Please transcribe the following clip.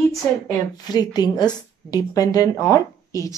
Each and everything is dependent on each.